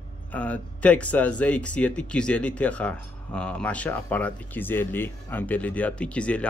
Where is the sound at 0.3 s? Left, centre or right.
Centre.